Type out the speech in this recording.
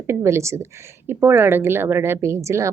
പിൻവലിച്ചത്. ഇപ്പോഴാണെങ്കിൽ അവരുടെ പേജിൽ ആ